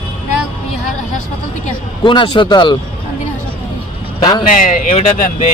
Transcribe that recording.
হাসপাতাল থেকে। কোন হাসপাতাল? সামনে এটা দেন।